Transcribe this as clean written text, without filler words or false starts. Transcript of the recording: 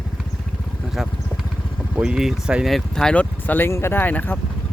นะครับ เอาปุ๋ยใส่ในท้ายรถสเล้งก็ได้นะครับ